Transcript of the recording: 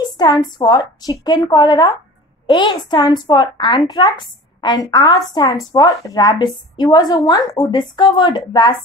Stands for chicken cholera, A stands for anthrax, and R stands for rabies. He was the one who discovered.